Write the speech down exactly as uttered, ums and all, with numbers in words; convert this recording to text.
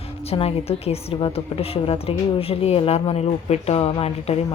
ಚೆನ್ನಾಗಿತ್ತು ಕೇಸರಿ ಬಾತ್, ಉಪ್ಪಿಟ್ಟು. ಶಿವರಾತ್ರಿಗೆ ಯೂಶ್ವಲಿ ಎಲ್ಲರ ಮನೇಲೂ ಉಪ್ಪಿಟ್ಟು ಮ್ಯಾಂಡೇಟರಿ.